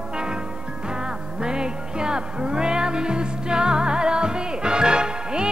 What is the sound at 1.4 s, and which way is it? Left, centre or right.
Music, right.